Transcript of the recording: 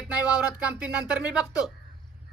नाही वावरात काम, ती नंतर मी बघतो.